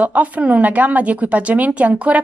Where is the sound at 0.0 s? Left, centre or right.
Right.